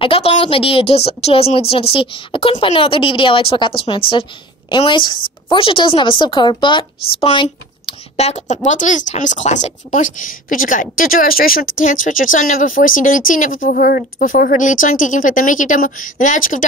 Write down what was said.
I got the one with my DVD, 2000 Leagues Under the Sea. I couldn't find another DVD I like, so I got this one instead. Anyways, fortunately it doesn't have a slipcover, but spine, back, the Wealth of His Time is classic. For bonus features, got digital restoration with the dance picture, sun never before seen, delete scene never before heard lead song, taking flight, the making demo, the magic of